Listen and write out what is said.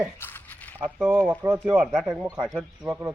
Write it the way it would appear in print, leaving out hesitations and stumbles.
આ તો વકરો થયો, અડધા ટેંકમાં ખાસો જ વકરો.